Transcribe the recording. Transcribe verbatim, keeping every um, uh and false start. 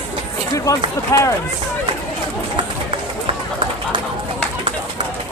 Good ones for the parents.